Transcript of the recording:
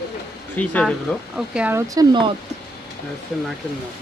Free size এগুলো। ওকে, আর হচ্ছে নথ। হচ্ছে নাকের নথ।